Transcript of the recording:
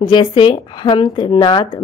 जैसे हम्द, नात,